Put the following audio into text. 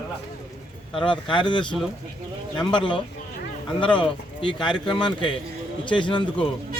తర్వాత కార్యదర్శులు, మెంబర్లు అందరూ ఈ కార్యక్రమానికి ఇచ్చేసినందుకు.